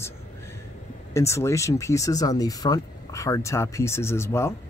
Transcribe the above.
Insulation pieces on the front hardtop pieces as well.